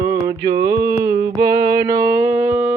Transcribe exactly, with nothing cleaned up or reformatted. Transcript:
যৌবন।